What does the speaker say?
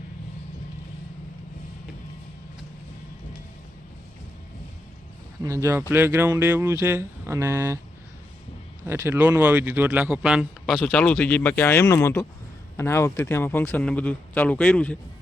અને જ્યાં play ground એવડું છે અને એટલે લોન વાવી દીધું એટલે આખો પ્લાન પાછો ચાલુ થઈ જાય. બાકી આ એમનેમ હતો અને આ વખતે ત્યાં ફંક્શન ને બધું ચાલુ કર્યું છે.